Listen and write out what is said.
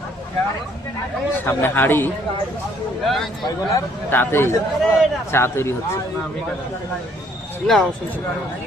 সামনে হাঁড়ি, তাতেই চা তৈরি হচ্ছে। না।